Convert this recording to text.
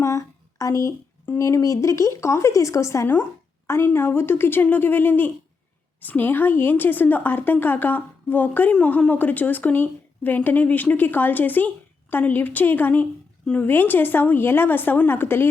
అని, నేను మీ ఇద్దరికి కాఫీ తీసుకొస్తాను అని నవ్వుతూ కిచెన్లోకి వెళ్ళింది. స్నేహ ఏం చేస్తుందో అర్థం కాక ఒకరి మొహం ఒకరు చూసుకుని వెంటనే విష్ణుకి కాల్ చేసి తను లిఫ్ట్ చేయగానే, నువ్వేం చేస్తావు, ఎలా వస్తావో నాకు తెలియదు.